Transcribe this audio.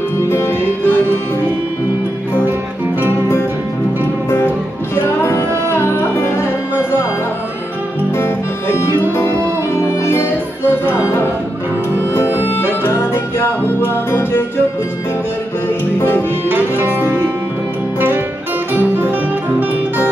क्या है मजा, है क्यों ये सजा, न जाने क्या हुआ मुझे जो कुछ भी कर गई है ये उदासी।